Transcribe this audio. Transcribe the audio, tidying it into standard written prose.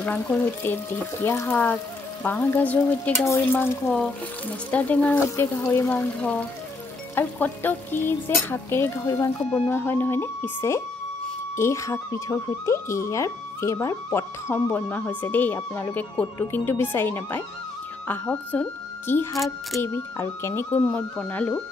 মাংসৰ সৈতে ঢেকীয়া শাক, বাঁহ গাজৰ সৈতে গাহৰি মাংস, মেষ্টা টেঙাৰ সৈতে গাহৰি মাংস আৰু কত কি যে শাকেৰে গাহৰি মাংস বনোৱা হয়, নহয়নে? পিছে এই শাকবিধৰ সৈতে এইবাৰ প্ৰথম বনোৱা হৈছে দেই। আপোনালোকে ক'তো কিন্তু বিচাৰি নাপায়। আহকচোন, কি শাক এইবিধ আৰু কেনেকৈ মই বনালোঁ।